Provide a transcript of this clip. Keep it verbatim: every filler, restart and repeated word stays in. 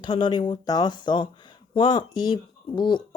터널이 나왔어. 와, 이 무.